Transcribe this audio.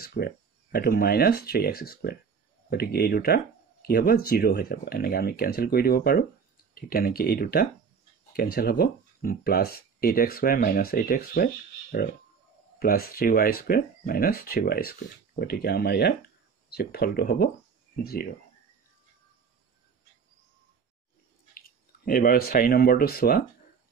Square আৰু minus 3x square. গতিকে এই দুটা কি হ'ব? জিৰ' হৈ যাব। এনেকৈ আমি কেঞ্চেল কৰি দিব পাৰোঁ। ঠিক তেনেকৈ এই দুটা কেঞ্চেল হ'ব, plus 8xy minus 8xy আৰু plus 3y square minus 3y square। গতিকে আমাৰ ইয়াৰ যোগফলটো হ'ব জিৰ'। এইবাৰ 4 নম্বৰটো চোৱা।